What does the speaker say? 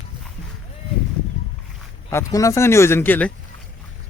आज कुणासंग नियोजन केलंय?